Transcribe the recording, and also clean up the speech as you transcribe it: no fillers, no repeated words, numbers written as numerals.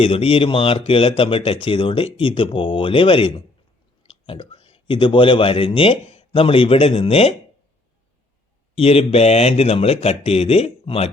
ചെയ്തുകൊണ്ട് ഈ ഒരു മാർക്കുകളെ തമ്മിൽ ടച്ച് ചെയ്തുകൊണ്ട് ഇതുപോലെ വരയുന്നു. കണ്ടോ? ഇതുപോലെ വരഞ്ഞ് നമ്മൾ ഇവിടെ നിന്ന് ഈ ഒരു ബാൻഡ് നമ്മൾ കട്ട് ചെയ്ത് മാറ്റി.